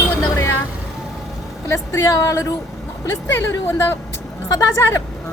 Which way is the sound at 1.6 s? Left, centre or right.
Left.